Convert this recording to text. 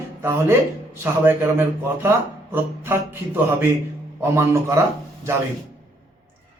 তাহলে সাহাবায়ে কেরামের কথা প্রত্যাখ্যিত হবে, অমান্য করা যাবে।